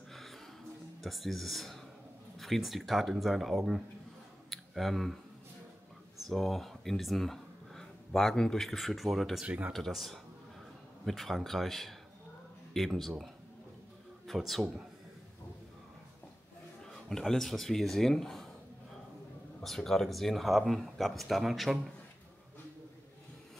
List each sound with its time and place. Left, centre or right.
0.1 s music: centre
1.0 s speech: centre
4.5 s clicking: centre
6.2 s speech: centre
9.4 s speech: right
9.7 s a man's voice: centre
16.8 s speech: centre
19.6 s speech: centre